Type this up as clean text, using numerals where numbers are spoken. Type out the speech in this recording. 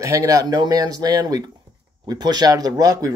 Hanging out in no man's land. We push out of the ruck. We